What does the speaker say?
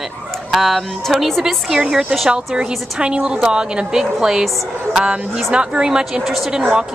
Tony's a bit scared here at the shelter. He's a tiny little dog in a big place. He's not very much interested in walking.